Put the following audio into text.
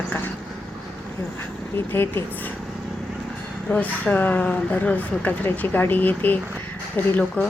का. हे बघा, इथे तेच रोज दररोज कचऱ्याची गाडी येते, तरी लोक.